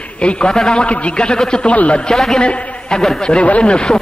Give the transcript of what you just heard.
এই কথাটা আমাকে জিজ্ঞাসা করছে, তোমার লজ্জা লাগে না? একবার জোরে বলেন না।